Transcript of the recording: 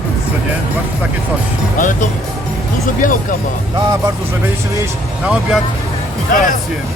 Nie? Właśnie takie coś. Ale to dużo białka ma. A, bardzo dużo. Będziecie jeść na obiad i kolację.